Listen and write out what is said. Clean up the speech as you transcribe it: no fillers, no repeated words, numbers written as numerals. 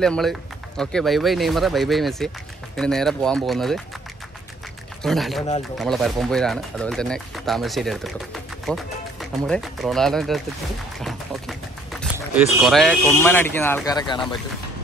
നമ്മൾ okay, bye bye Neymar, bye bye Messi. പിന്നെ നേരെ പോകാൻ പോകുന്നത് റൊണാൾഡോ, നമ്മളെ പരപ്പമ്പൂരാണ്. അതുപോലെ തന്നെ താമരശ്ശേരി അടുത്തിട്ടും. അപ്പോൾ നമ്മുടെ റൊണാൾഡോന്റെ അടുത്തിട്ട് കാണാം. ഓക്കെ, കുറേ കൊമ്മനടിക്കുന്ന ആൾക്കാരെ കാണാൻ പറ്റും.